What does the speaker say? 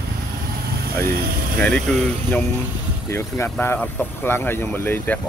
ហើយថ្ងៃនេះគឺខ្ញុំរៀងស្ងាត់ដែរអត់សុខខ្លាំងហើយខ្ញុំមកលេងផ្ទះ។